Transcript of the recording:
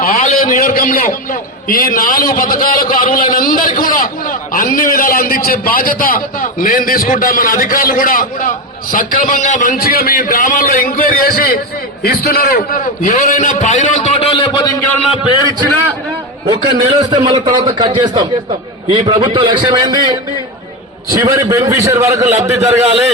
ఆలయ నియోజకవర్గంలో ఈ 4 పథకాలకు అర్హులైన అందరికీ కూడా అన్ని విధాలు అందించే బాధ్యత నేను తీసుకుంటా. మన అధికారులు కూడా సక్రమంగా మంచిగా మీ గ్రామాల్లో ఎంక్వైరీ చేసి ఇస్తున్నారు. ఎవరైనా పైరోల్ తోట లేకపోతే ఇంకెవరైనా పేరు ఇచ్చినా ఒక నెల వస్తే మళ్ళీ తర్వాత కట్ చేస్తాం. ఈ ప్రభుత్వ లక్ష్యం ఏంది? చివరి బెనిఫిషియర్ వరకు లబ్ధి జరగాలి.